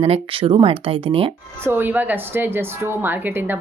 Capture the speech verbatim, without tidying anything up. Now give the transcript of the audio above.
ಶುರು ಮಾಡ್ತಾ ಇದ್ದೀನಿ. ಸೊ ಇವಾಗ ಅಷ್ಟೇ ಜಸ್ಟು ಮಾರ್ಕೆಟಿಂದ.